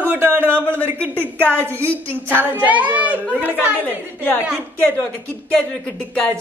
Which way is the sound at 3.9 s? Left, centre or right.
Left.